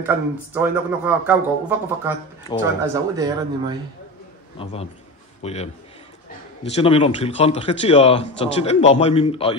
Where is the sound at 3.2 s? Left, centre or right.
Centre.